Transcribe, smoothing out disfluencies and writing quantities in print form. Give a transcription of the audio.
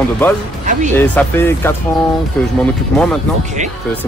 De base. Ah oui. Et ça fait 4 ans que je m'en occupe moi maintenant. Ok. Que c'est